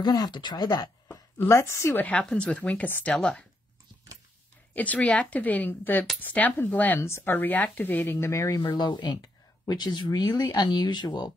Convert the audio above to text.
We're going to have to try that. Let's see what happens with Wink of Stella. It's reactivating, the Stampin' Blends are reactivating the Merry Merlot ink, which is really unusual.